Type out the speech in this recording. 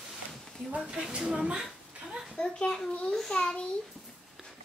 You walk back to Mama. Come on. Look at me, Daddy.